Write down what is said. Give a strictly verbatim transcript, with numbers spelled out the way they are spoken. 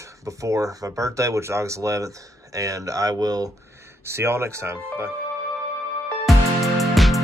Before my birthday, which is August eleventh, and I will see y'all next time. Bye.